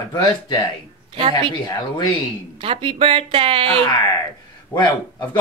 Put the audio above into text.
Birthday. And happy Halloween. Happy birthday. Well, I've got